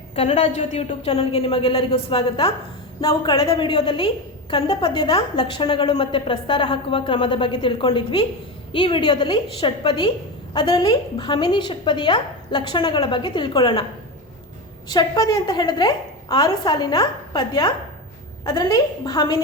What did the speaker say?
ಕನ್ನಡ ಜ್ಯೋತಿ YouTube ಚಾನಲ್ಗೆ ನಿಮಗೆಲ್ಲರಿಗೂ ಸ್ವಾಗತ. ನಾವು ಕಳೆದ ವಿಡಿಯೋದಲ್ಲಿ ಕಂದ ಪದ್ಯದ ಲಕ್ಷಣಗಳು ಮತ್ತು ಪ್ರಸ್ತಾರ ಹಾಕುವ ಕ್ರಮದ ಬಗ್ಗೆ ತಿಳ್ಕೊಂಡಿದ್ವಿ. ಈ ವಿಡಿಯೋದಲ್ಲಿ ಷಟ್ಪದಿ, ಅದರಲ್ಲಿ ಭಾಮಿನಿ ಷಟ್ಪದಿಯ ಲಕ್ಷಣಗಳ ಬಗ್ಗೆ ತಿಳ್ಕೊಳ್ಳೋಣ. ಷಟ್ಪದಿ ಅಂತ ಹೇಳಿದ್ರೆ ಆರು ಸಾಲಿನ ಪದ್ಯ. ಅದರಲ್ಲಿ ಭಾಮಿನಿ.